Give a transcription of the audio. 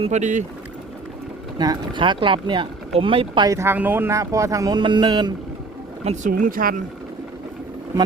พอดี นะขากลับเนี่ย ผมไม่ไปทางโน้นนะ เพราะว่าทางโน้นมันเนิน มันสูงชัน